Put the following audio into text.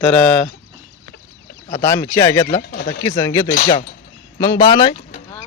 तर आता आम्ही चहा घेतला, आता किसन घेतोय चहा. मग बा नाही.